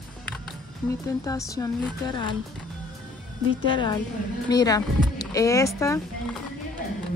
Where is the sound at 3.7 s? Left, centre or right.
Centre.